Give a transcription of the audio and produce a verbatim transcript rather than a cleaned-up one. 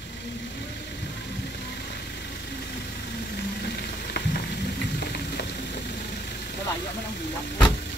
Malaya man ang bulak.